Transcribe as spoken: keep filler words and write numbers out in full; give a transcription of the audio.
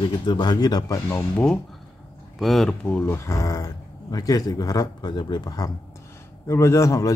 Kita bahagi dapat nombor perpuluhan. Okey, cikgu harap pelajar boleh faham. Ya, pelajar, selamat belajar.